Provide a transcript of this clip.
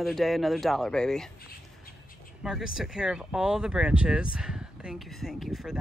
Another day, another dollar, baby. Marcus took care of all the branches. Thank you, thank you for that.